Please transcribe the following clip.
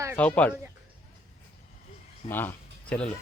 సౌపాడు మా చెల్లెలు.